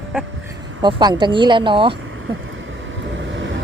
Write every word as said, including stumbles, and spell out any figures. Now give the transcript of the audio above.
มาฝั่งตรงนี้แล้วเนาะ